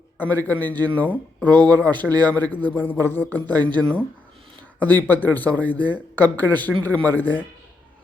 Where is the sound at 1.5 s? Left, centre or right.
Right.